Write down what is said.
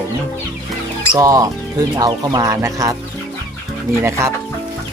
ผม ก็เพิ่งเอาเข้ามานะครับ นี่นะครับ